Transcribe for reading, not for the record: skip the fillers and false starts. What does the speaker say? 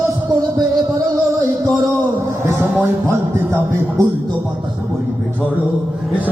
করবে এবার লড়াই করো, এ সময় পাল্টে যাবে, উল্টো বাতাস বইবে ঝড়ো। এ।